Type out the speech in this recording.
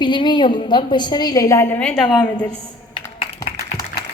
Bilimin yolunda başarıyla ilerlemeye devam ederiz.